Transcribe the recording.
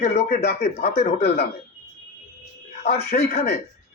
লোকে ডাকে ভাতের হোটেল নামে, আর সেইখানে।